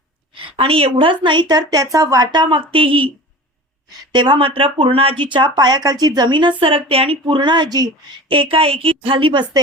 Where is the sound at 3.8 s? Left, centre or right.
Right.